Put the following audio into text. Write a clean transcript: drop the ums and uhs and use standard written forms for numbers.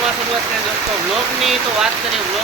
શરૂઆત કરીએ દોસ્તો વ્લોગની, તો વાત કરીએ વ્લોગ.